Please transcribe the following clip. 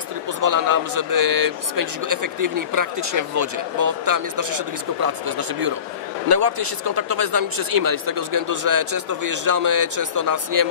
Który pozwala nam, żeby spędzić go efektywnie i praktycznie w wodzie, bo tam jest nasze środowisko pracy, to jest nasze biuro. Najłatwiej się skontaktować z nami przez e-mail, z tego względu, że często wyjeżdżamy, często nas nie ma.